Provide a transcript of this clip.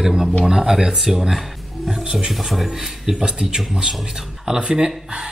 Una buona areazione. Ecco, sono riuscito a fare il pasticcio come al solito. Alla fine.